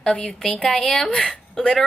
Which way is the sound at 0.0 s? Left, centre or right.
Centre.